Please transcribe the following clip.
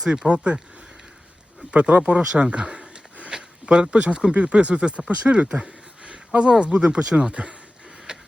Проти Петра Порошенка. Перед початком підписуйтесь та поширюйте, а зараз будемо починати.